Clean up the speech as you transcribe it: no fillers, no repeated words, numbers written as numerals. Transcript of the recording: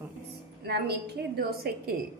நம்ம இட்லி தோசைக்கு.